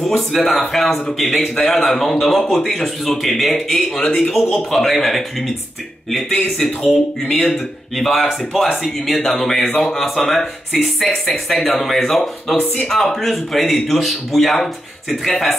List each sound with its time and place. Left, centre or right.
0.0 s speech: centre
6.9 s speech: centre